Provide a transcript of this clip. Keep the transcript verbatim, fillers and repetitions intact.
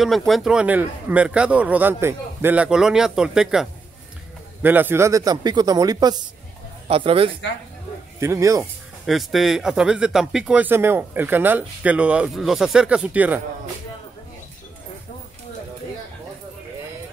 Me encuentro en el mercado rodante de la colonia Tolteca de la ciudad de Tampico, Tamaulipas, a través... ¿Tienes miedo? Este, a través de Tampico S M O, el canal que lo, los acerca a su tierra.